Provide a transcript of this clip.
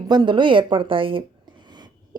ఇబ్బందులు ఏర్పడతాయి.